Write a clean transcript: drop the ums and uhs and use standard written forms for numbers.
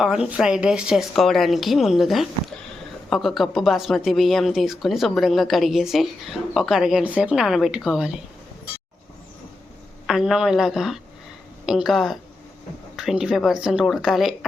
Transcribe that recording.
Prawn fried rice చేసుకోవడానికి ముందుగా ఒక కప్పు బాస్మతి బియ్యం తీసుకుని శుభ్రంగా కడిగేసి ఒక అరగంట సేపు నానబెట్టుకోవాలి. అన్నం ఇలాగా ఇంకా 25% ఉడకాలి.